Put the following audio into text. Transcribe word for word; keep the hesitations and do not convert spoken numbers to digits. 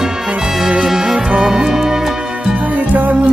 ให้คืนให้ผม ให้จม